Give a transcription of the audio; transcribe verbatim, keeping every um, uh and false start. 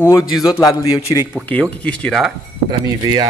O do outro lado ali eu tirei porque eu que quis tirar, pra mim ver a